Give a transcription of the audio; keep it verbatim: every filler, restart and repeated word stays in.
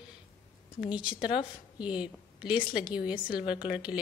नीचे तरफ ये लेस लगी हुई है, सिल्वर कलर की।